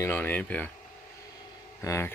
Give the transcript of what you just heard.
Amp hour.